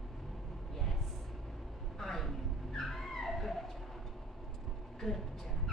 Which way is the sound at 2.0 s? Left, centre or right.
Centre.